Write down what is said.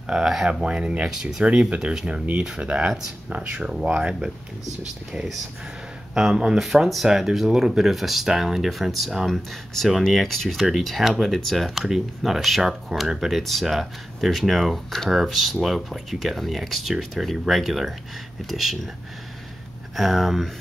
I have WAN in the X230, but there's no need for that. Not sure why, but it's just the case. On the front side, there's a little bit of a styling difference. So on the X230 tablet, it's a pretty, not a sharp corner, but it's there's no curved slope like you get on the X230 regular edition.